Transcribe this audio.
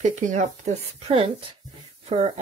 picking up this print for